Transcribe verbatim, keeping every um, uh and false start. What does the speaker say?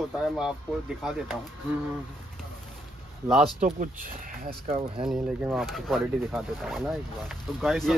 होता है, मैं आपको दिखा देता हूँ। लास्ट तो कुछ इसका है नहीं, लेकिन मैं आपको क्वालिटी दिखा देता हूँ ना एक बार। तो गाइस।